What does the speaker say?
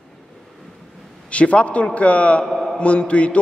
Și faptul că Mântuitorul